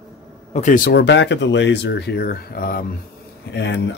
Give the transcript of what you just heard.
Okay, so we're back at the laser here, and